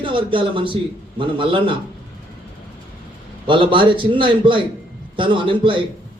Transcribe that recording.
వర్గాల మనిషి మన మల్లన్న. వాళ్ళ భార్య చిన్న ఎంప్లాయ్, తను అన్ఎంప్లాయ్.